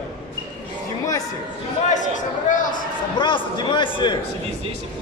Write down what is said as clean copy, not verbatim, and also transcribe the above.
Димасик! Димасик собрался! Собрался, Димасик! Сиди здесь.